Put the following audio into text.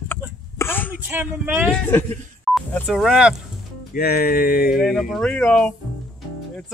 Help me, cameraman. That's a wrap. Yay. It ain't a burrito. It's